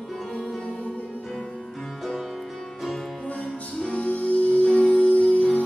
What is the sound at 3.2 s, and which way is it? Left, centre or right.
Music, left.